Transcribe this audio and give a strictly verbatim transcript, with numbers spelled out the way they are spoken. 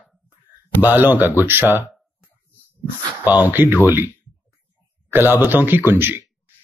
बालों का गुच्छा, पांव की ढोली, कलाबतों की कुंजी।